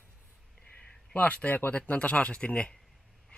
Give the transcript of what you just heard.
Lasteja koitetaan tasaisesti ne.